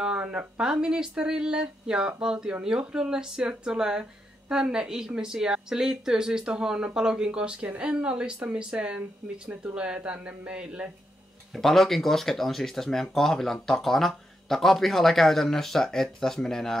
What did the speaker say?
Pääministerille ja valtion johdolle. Sieltä tulee tänne ihmisiä. Se liittyy siis tuohon Palokin koskien ennallistamiseen, miksi ne tulee tänne meille. Ja Palokin kosket on siis tässä meidän kahvilan takana, takapihalla käytännössä, että tässä menee nämä.